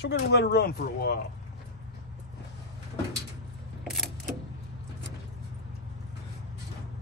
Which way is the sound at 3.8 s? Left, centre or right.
Centre.